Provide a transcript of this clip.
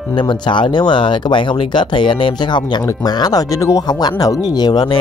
Nên mình sợ nếu mà các bạn không liên kết thì anh em sẽ không nhận được mã thôi, chứ nó cũng không ảnh hưởng gì nhiều đâu anh em.